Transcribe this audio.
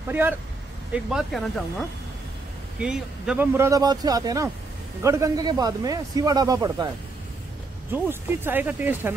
पर यार एक बात कहना चाहूँगा कि जब हम मुरादाबाद से आते हैं ना, गढ़गंगा के बाद में शिवा ढाबा पड़ता है, जो उसकी चाय का टेस्ट है ना।